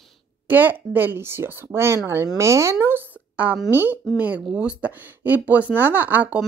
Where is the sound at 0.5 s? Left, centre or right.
Right.